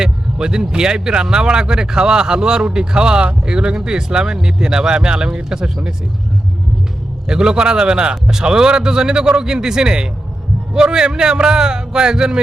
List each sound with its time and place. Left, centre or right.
0.0 s speech: centre
7.3 s speech: right